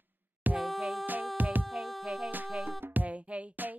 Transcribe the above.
Hey, hey, hey, hey, hey, hey, hey, hey, hey, hey.